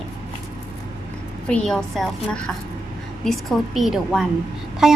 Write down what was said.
Free yourself นะคะ This could be the one ถ้า